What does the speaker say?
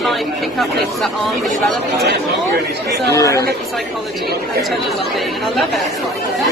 Life pick up things that aren't really relevant anymore. So I love psychology and total well-being, and I love it.